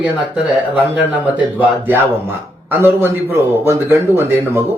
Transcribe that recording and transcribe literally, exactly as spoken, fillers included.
ಏನಾಗ್ತಾರೆ, ರಂಗಣ್ಣ ಮತ್ತೆ ದ್ವಾ- ದ್ಯಾವಮ್ಮ ಅನ್ನೋರು ಒಂದಿಬ್ರು, ಒಂದು ಗಂಡು ಒಂದು ಹೆಣ್ಣು ಮಗು.